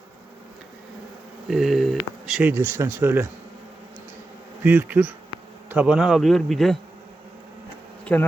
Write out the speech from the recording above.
Şeydir sen söyle. Büyüktür. Tabana alıyor bir de kenar.